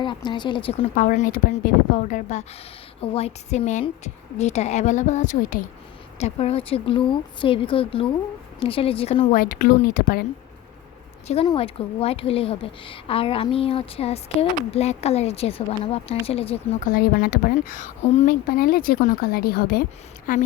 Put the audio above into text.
আপনারা চাইলে যে কোনো পাউডার নিতে পারেন, বেবি পাউডার বা হোয়াইট সিমেন্ট, যেটা অ্যাভেলেবেল আছে ওইটাই। তারপরে হচ্ছে গ্লু, ফেভিকল গ্লু, আপনারা চাইলে যে কোনো হোয়াইট গ্লু নিতে পারেন, যে কোনো white glue, white হলেই হবে। আর আমি হচ্ছে আজকে ব্ল্যাক কালারের জেসো বানাবো, আপনারা চাইলে যে কোনো কালারই বানাতে পারেন। হোমমেড বানালে যে কোনো কালারই হবে। আমি।